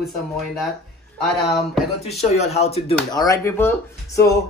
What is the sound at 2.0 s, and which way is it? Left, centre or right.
Speech, left.